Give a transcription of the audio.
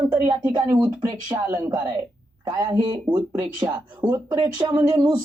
नंतर या ठिकाणी उत्प्रेक्षा अलंकार आहे. काय आहे? उत्प्रेक्षा. उत्प्रेक्षा म्हणजे.